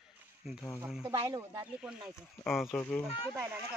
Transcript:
10 जाणां. फक्त बायलो, दादले कोण नाही. आं, सगळ्यो. फक्त बायलांनी.